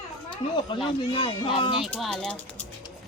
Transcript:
ลูกก็ยังสิง่าย หลานใหญ่กว่าแล้ว